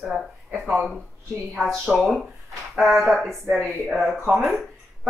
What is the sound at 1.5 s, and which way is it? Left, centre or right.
Speech, centre.